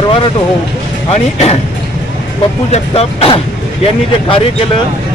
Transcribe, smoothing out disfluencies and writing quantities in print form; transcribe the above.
भरभराट हो आणि पप्पू जगताप यांनी जे कार्य केलं.